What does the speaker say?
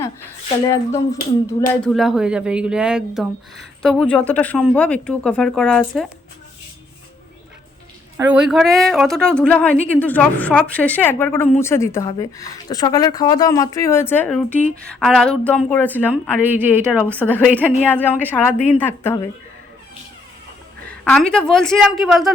তাহলে একদম ধুলায় ধুলা হয়ে যাবে এইগুলো একদম। তবু যতটা সম্ভব একটু কভার করা আছে। আর ওই ঘরে অতটাও ধুলা হয়নি, কিন্তু সব সব শেষে একবার করে মুছে দিতে হবে। তো সকালের খাওয়া দাওয়া মাত্রই হয়েছে, রুটি আর আলুর দম করেছিলাম। আর এই যে এইটার অবস্থা দেখো, এটা নিয়ে আজকে আমাকে সারাদিন থাকতে হবে। আমি তো বলছিলাম কি বলতো।